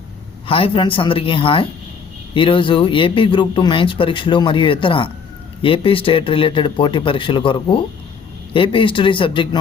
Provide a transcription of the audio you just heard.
Hi friends, అందరికీ hi. ఈరోజు AP group 2 mains పరీక్షలు మరియు ఇతర AP state related పోటీ పరీక్షల కొరకు AP history subject.